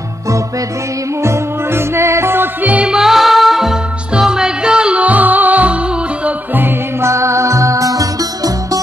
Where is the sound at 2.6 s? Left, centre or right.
Right.